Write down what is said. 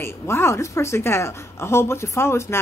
Wow, this person got a whole bunch of followers now.